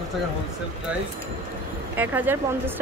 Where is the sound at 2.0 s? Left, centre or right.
Centre.